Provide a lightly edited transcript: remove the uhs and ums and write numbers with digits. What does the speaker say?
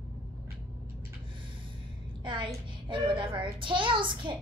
And whenever Tails